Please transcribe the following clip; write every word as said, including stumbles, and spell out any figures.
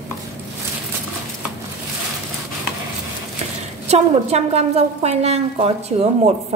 Trong một trăm gam rau khoai lang có chứa một.